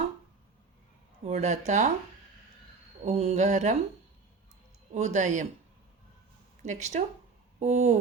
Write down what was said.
ఉడత, ఉంగరం, ఉదయం. నెక్స్ట్ ఊ.